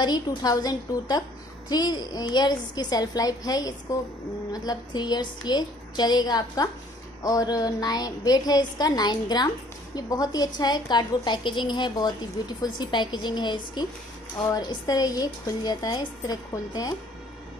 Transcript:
2002 तक 3 इयर्स इसकी self life है। इसको मतलब 3 इयर्स ये चलेगा आपका। और 9 वेट है इसका 9 ग्राम। ये बहुत ही अच्छा है, कार्डबोर्ड पैकेजिंग है, बहुत ही ब्यूटीफुल सी पैकेजिंग है इसकी। और इस तरह ये खुल जाता है, इस तरह खोलते हैं।